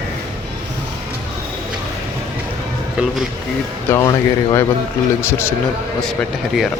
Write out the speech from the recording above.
Kalaburagi, Davanagere, Y ಬಂದ್ಬಿಟ್ಟು ಲಿಂಗಸೂರು, ಸಿನ್ನೂರು, ಹೊಸಪೇಟೆ, ಹರಿಹರ.